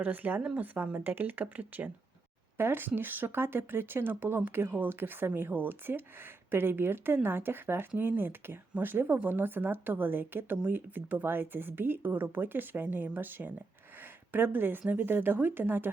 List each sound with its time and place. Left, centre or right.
0.0 s speech: right
2.6 s speech: right